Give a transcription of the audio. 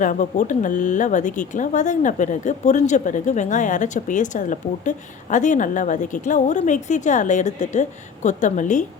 கிராம்பு போட்டு நல்லா வதக்கிக்கலாம். வதங்கின பிறகு பொரிஞ்ச பிறகு வெங்காயம் அரைச்ச பேஸ்ட் அதில் போட்டு அதையும் நல்லா வதக்கிக்கலாம். ஒரு மிக்ஸி ஜாரில் எடுத்துகிட்டு கொத்தமல்லி,